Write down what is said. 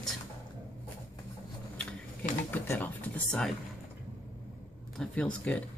Okay, let me put that off to the side. That feels good.